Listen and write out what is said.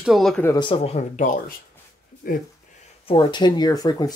Still looking at a several hundred dollars for a 10-year frequency.